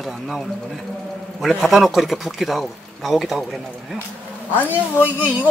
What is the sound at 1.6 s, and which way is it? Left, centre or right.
Speech, centre.